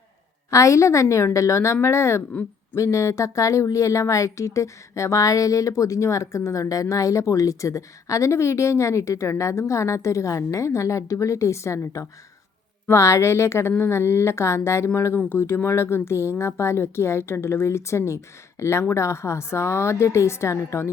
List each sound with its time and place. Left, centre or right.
0.5 s speech: left